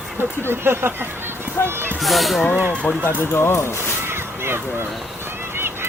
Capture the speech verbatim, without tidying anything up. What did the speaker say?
더 뒤로. 맞아. 머리 다 젖어. 그래.